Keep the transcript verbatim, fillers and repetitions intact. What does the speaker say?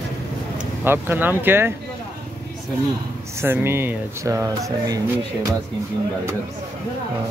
आपका नाम क्या है? समी। समी, अच्छा समी। समी शहबाज कैंटीन बर्गर। हाँ।